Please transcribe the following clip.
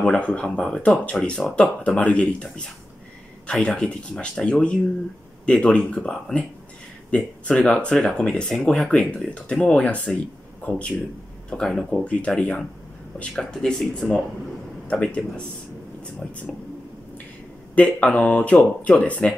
ボラ風ハンバーグとチョリソーと、あとマルゲリータピザ。平らげてきました。余裕で、ドリンクバーもね。で、それら込みで1500円というとてもお安い高級、都会の高級イタリアン。美味しかったです。いつも食べてます。いつもいつも。で、今日ですね。